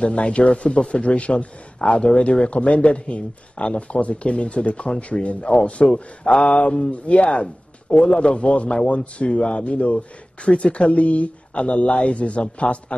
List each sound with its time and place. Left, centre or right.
0.0 s speech: left